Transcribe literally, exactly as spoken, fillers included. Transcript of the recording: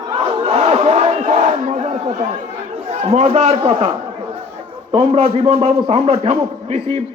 মজার কথা, মজার কথা, তোমরা জীবন বাবু, আমরা ডেমোক্রেসি।